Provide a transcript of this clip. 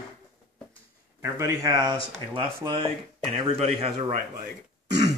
Everybody has a left leg and everybody has a right leg.